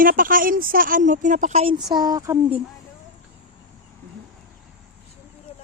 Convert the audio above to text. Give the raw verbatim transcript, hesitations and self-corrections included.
Pinapakain sa ano, pinapakain sa kambing.